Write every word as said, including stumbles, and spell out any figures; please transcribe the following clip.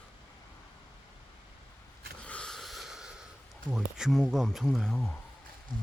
어, 규모가 엄청나요.